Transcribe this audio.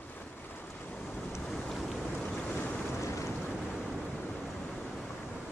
(no speech)